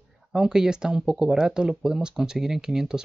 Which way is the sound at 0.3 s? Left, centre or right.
Centre.